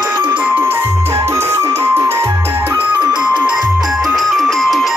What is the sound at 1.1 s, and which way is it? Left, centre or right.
Music, right.